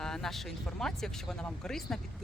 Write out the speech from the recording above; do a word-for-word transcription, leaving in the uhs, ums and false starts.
Нашу інформацію, якщо вона вам корисна, підписуйтесь.